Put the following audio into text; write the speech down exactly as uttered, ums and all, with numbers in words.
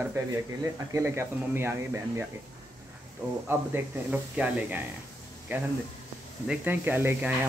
घर पे अभी अकेले अकेले क्या, तो मम्मी आ गई, बहन भी आ गई। तो अब देखते हैं लोग क्या लेके आए हैं, क्या समझे, देखते हैं क्या लेके आए हैं।